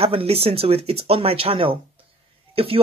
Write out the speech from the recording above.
Haven't listened to it, it's on my channel. If you